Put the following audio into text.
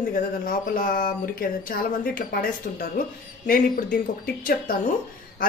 కదా, దాని లోపల మురికి చాలా మంది ఇట్లా పడేస్తుంటారు. నేను ఇప్పుడు దీనికి ఒక టిప్ చెప్తాను.